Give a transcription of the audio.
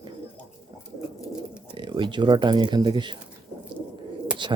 ওই জোড়াটা আমি এখান থেকে।